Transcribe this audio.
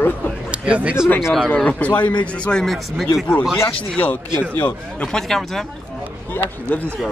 Yeah, Mick's from Scarborough. That's why he makes. Mick take the Yo, bro, he bus. actually, yo, point the camera to him. He actually lives in Scarborough.